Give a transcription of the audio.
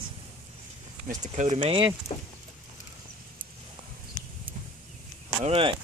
Mr. Cody Man. All right.